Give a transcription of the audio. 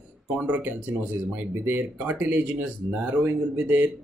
Chondrocalcinosis might be there. Cartilaginous narrowing will be there.